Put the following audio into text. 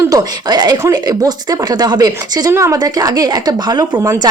এখন বস্তিতে পাঠাতে হবে, সেজন্য আমাদেরকে আগে একটা ভালো প্রমাণ চাই।